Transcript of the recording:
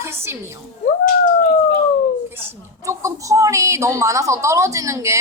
캐시미어. 캐시미어. 조금 펄이 너무 많아서 떨어지는 게.